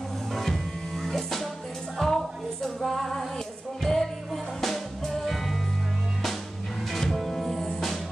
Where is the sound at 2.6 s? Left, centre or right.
Centre.